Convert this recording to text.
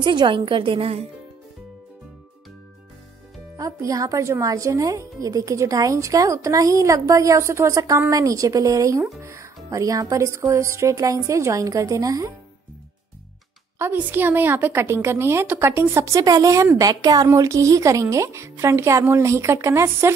से ज्वाइन कर देना है। अब यहाँ पर जो मार्जिन है ये देखिए, जो 2.5 इंच का है उतना ही लगभग या उससे थोड़ा सा कम मैं नीचे पे ले रही हूँ और यहाँ पर इसको स्ट्रेट लाइन से ज्वाइन कर देना है। अब इसकी हमें यहाँ पे कटिंग करनी है। तो कटिंग सबसे पहले हम बैक के आर्महोल की ही करेंगे, फ्रंट के आर्महोल नहीं कट करना है, सिर्फ।